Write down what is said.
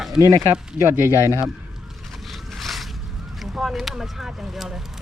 นี่นะครับ ยอดใหญ่ ๆ นะครับ หลวงพ่อเน้นธรรมชาติอย่างเดียวเลย